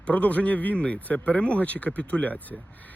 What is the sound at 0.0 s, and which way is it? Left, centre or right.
Speech, left.